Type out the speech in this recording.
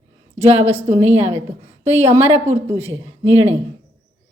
જો આ વસ્તુ નહીં આવે તો એ અમારા પૂરતું છે નિર્ણય.